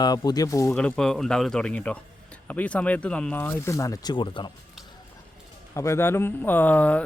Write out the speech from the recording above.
പുതിയ പൂവുകൾ ഇപ്പോൾ ഉണ്ടാവൽ തുടങ്ങിട്ടോ. അപ്പോൾ ഈ സമയത്ത് നന്നായിട്ട് നനച്ച് കൊടുക്കണം. അപ്പോൾ ഏതായാലും.